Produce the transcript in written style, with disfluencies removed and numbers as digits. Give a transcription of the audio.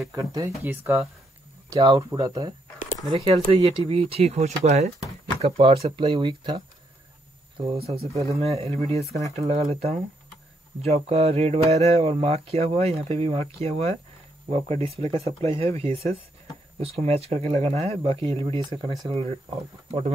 Check करते हैं कि इसका क्या आउटपुट आता है। मेरे ख्याल से ये टीवी ठीक हो चुका है, इसका power supply week था। तो सबसे पहले मैं LVDS connector लगा लेता हूँ। जो आपका रेड वायर है और मार्क किया हुआ है, यहाँ पे भी मार्क किया हुआ है, वो आपका डिस्प्ले का सप्लाई है VSS, उसको मैच करके लगाना है। बाकी LVDS का कनेक्शन ऑटोमेटिक।